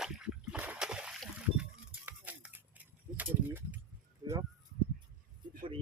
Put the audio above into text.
พอดี เกือบพอดี